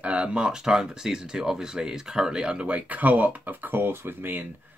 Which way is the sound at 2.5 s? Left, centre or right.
Right.